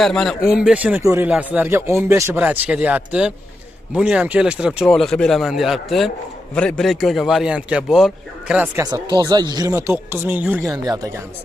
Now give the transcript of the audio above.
Mana 15ini ko'ringlar, sizlarga 15 братишка deyapti. Buni ham kelishtirib chiroyli qilib beraman deyapti. Bir ikki oyga variantga bor. Краска si toza, 29 ming yurgan deyapti akamiz.